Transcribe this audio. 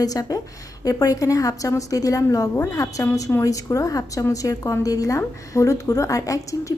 যাবে। এরপর এখানে হাফ চামচ দিয়ে দিলাম লবণ, হাফ চামচ মরিচ গুঁড়ো, হাফ চামচের কম দিয়ে দিলাম হলুদ গুঁড়ো আর এক চিমটি।